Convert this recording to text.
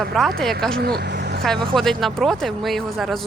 Забрати. Я кажу, ну хай виходить напроти, ми його зараз.